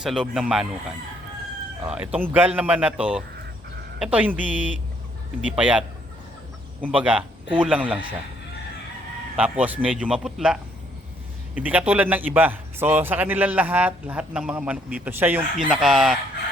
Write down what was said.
Sa loob ng manukan. Itong gal naman na to, ito hindi payat. Kumbaga, kulang lang siya. Tapos medyo maputla. Hindi katulad ng iba. So sa kanilang lahat, lahat ng mga manok dito, siya yung pinaka